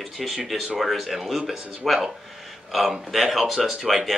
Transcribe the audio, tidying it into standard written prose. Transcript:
Tissue disorders and lupus as well. That helps us to identify.